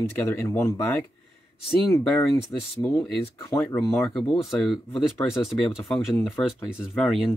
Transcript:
Together in one bag. Seeing bearings this small is quite remarkable, so for this process to be able to function in the first place is very